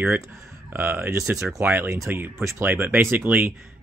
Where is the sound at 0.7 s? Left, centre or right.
Right.